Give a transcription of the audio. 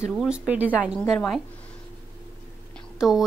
ज़रूर उस पर डिज़ाइनिंग करवाएं। तो।